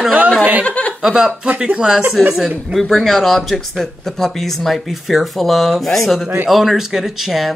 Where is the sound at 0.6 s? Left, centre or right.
Left.